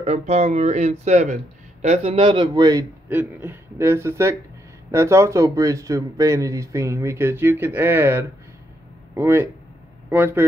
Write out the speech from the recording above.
Polymer N7. That's another way. That's also a bridge to Vanity's Fiend, because you can add once per.